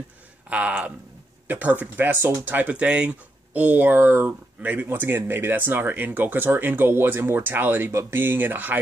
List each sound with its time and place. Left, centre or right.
0.5 s speech: centre